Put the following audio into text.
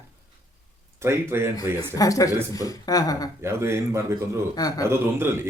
Try, try and try ಅಷ್ಟೇ. Very simple. ಯಾವ್ದು ಏನ್ ಮಾಡ್ಬೇಕು ಅಂದ್ರು ಯಾವ್ದಾದ್ರು ಒಂದ್ರಲ್ಲಿ.